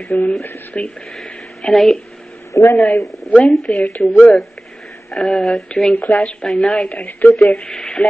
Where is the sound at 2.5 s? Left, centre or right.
Left.